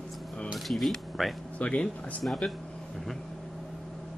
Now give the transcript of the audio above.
TV. Right. So again, I snap it. Mm-hmm.